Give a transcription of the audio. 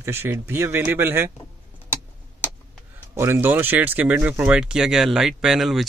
का शेड भी अवेलेबल है और इन दोनों शेड्स के मिड में प्रोवाइड किया गया है light panel which.